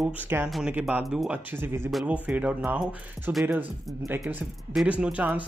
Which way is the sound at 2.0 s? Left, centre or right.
Centre.